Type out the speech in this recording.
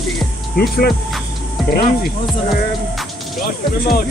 Blutfleck, Bronze.